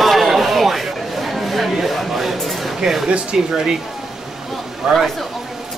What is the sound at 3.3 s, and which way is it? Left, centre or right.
Speech, centre.